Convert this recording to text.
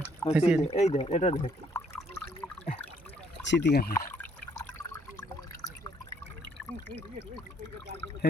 এই দেখ, এটা দেখ, স্মৃতি কাঁকড়া।